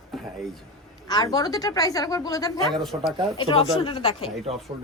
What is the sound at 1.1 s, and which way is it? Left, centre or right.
A woman's voice, centre.